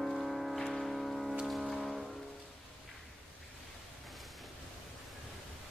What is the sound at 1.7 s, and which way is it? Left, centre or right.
Vehicle, centre.